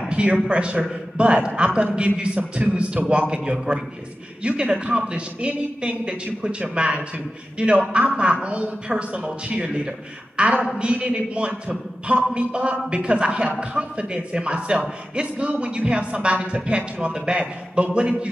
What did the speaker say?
Peer pressure, but I'm going to give you some tools to walk in your greatness. You can accomplish anything that you put your mind to. You know, I'm my own personal cheerleader. I don't need anyone to pump me up because I have confidence in myself. It's good when you have somebody to pat you on the back, but what if you